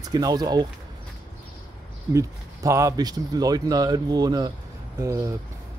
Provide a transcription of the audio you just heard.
Genauso auch mit ein paar bestimmten Leuten da irgendwo eine,